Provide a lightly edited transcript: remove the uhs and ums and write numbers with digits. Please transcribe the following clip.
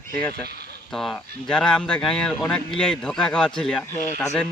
ঠিক আছে? তো যারা আমাদের গাঁয়ের অনেকগুলাই ধোকা খাওয়া ছিল, তাদের।